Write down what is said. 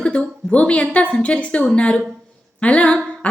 భూమి అంతా సంచరిస్తూ ఉన్నారు. అలా.